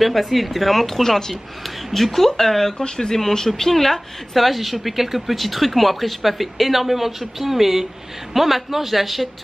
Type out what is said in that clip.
Bien passé, il était vraiment trop gentil. Du coup, quand je faisais mon shopping là, ça va, j'ai chopé quelques petits trucs. Moi après, j'ai pas fait énormément de shopping, mais moi maintenant j'achète.